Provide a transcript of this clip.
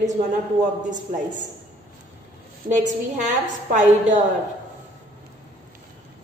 Least one or two of these flies. Next we have spider.